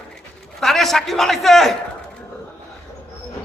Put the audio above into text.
তারে সাক্ষী বানাইছে।